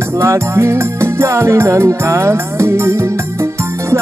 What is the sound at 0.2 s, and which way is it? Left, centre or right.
Music, right.